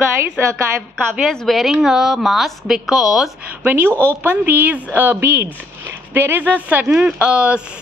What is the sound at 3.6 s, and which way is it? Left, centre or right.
A woman's voice, right.